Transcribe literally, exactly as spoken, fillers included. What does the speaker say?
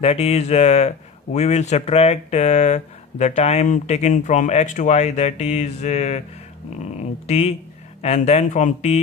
That is, uh, we will subtract uh, the time taken from x to y, that is uh, t, and then from t.